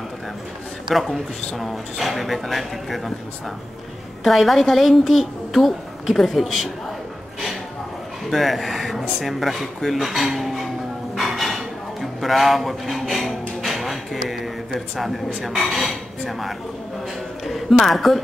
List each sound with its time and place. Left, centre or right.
0.8 s speech: centre
4.2 s speech: centre
8.3 s speech: centre
11.1 s a sound: centre
13.1 s music: centre
15.4 s speech: centre